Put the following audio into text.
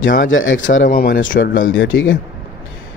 जहाँ जहाँ एक्स आ रहा है वहाँ -12 डाल दिया, ठीक है।